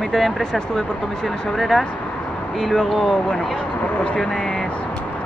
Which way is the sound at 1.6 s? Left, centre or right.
Centre.